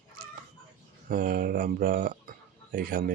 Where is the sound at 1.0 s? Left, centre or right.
Right.